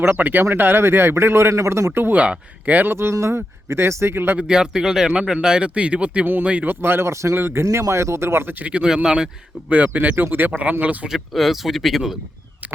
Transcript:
ഇവിടെ പഠിക്കാൻ വേണ്ടിയിട്ട് ആരാ വരിക? ഇവിടെയുള്ളവർ തന്നെ ഇവിടുന്ന് വിട്ടുപോവുക. കേരളത്തിൽ നിന്ന് വിദേശത്തേക്കുള്ള വിദ്യാർത്ഥികളുടെ എണ്ണം 2023-24 വർഷങ്ങളിൽ ഗണ്യമായ തോതിൽ വർദ്ധിച്ചിരിക്കുന്നു എന്നാണ് പിന്നെ ഏറ്റവും പുതിയ പഠനങ്ങൾ സൂചിപ്പിക്കുന്നത്.